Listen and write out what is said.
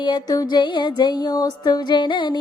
జయతు జయ జయోస్తు జనని.